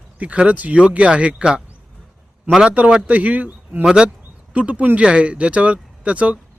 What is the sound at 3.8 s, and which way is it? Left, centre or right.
Speech, centre.